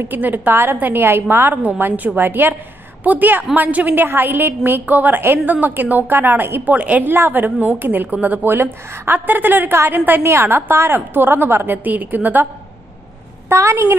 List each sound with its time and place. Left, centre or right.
0.1 s a woman's voice: right
6.7 s a woman's voice: right
7.1 s a woman's voice: right
8.5 s a woman's voice: right
10.2 s a woman's voice: right
13.5 s a woman's voice: right